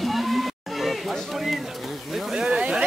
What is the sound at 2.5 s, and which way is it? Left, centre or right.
Speech, centre.